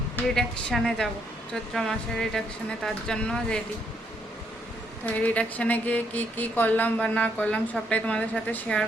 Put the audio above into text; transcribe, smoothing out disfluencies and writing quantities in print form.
রিডাকশানে যাব, চৈত্র মাসের রিডাকশানে, তার জন্য রেডি। তো এই রিডাকশানে গিয়ে কী কী করলাম বা না করলাম সবটাই তোমাদের সাথে শেয়ার।